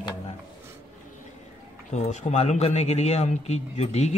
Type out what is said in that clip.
करना है। तो उसको मालूम करने के लिए हम की जो डी की।